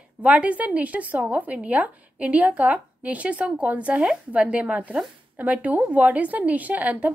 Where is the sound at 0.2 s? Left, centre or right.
Right.